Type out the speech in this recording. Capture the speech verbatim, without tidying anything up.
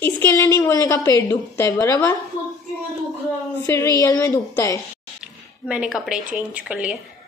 इसके लिए नहीं बोलने का पेट दुखता है, बराबर? फिर रियल में दुखता है। मैंने कपड़े चेंज कर लिए।